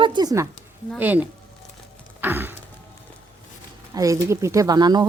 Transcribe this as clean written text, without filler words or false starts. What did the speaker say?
পারছিস না? এই নে। আর এদিকে পিঠে বানানো।